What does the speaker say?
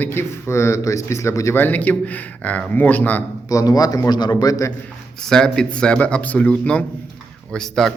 Тобто після будівельників можна планувати, можна робити все під себе абсолютно. Ось так.